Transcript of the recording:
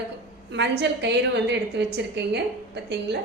மஞ்சள் கயிறு வந்து எடுத்து வச்சுருக்கேங்க. பார்த்தீங்களா?